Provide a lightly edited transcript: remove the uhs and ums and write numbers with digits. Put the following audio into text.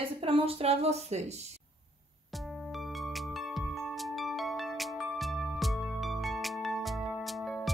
Para mostrar a vocês.